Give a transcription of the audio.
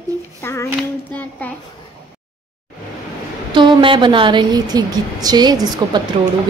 तो मैं बना रही थी गिच्चे, जिसको पतरोड़ू।